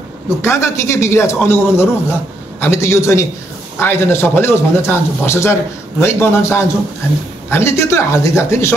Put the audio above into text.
लु कहाँ कहाँ के के बिग्रिरहेको छ अनुगमन गरौँ न। हामी त यो चाहिँ नि आयोजना सफलै होस् भन्न चाहन्छौँ, भ्रष्टाचार रहित बनाउन चाहन्छौँ। हामी त त्यत्रो हार्दिकता थियो नि।